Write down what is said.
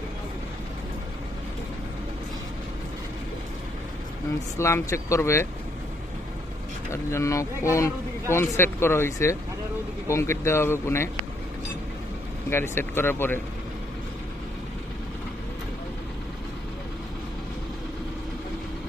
Slam check করবে, তার জন্য কোন কোন সেট করা হয়েছে, কংক্রিট দেওয়া হবে কোণে গাড়ি সেট করার পরে।